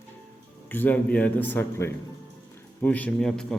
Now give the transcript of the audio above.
Güzel bir yerde saklayın. Bu işlemi yaptıktan